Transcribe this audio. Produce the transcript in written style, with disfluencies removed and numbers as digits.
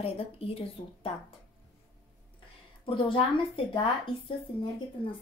Напредък и резултат. Продължаваме сега и с енергията на